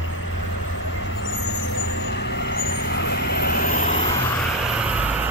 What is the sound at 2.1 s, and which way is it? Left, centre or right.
Vehicle, left.